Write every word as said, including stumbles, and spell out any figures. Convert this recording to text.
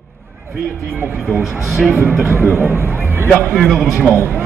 veertien mojito's, zeventig euro. Ja, u wilde misschien wel.